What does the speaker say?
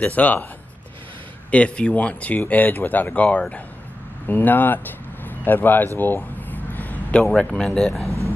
This off if you want to edge without a guard. Not advisable. Don't recommend it.